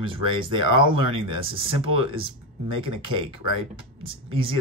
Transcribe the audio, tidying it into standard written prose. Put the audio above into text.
Is raised. They are all learning this. As simple as making a cake, right? It's easy.